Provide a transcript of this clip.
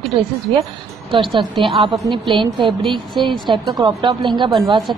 Dresses wear कर सकते हैं। आप अपने प्लेन फैब्रिक से इस टाइप का क्रॉप टॉप लहंगा बनवा सकते।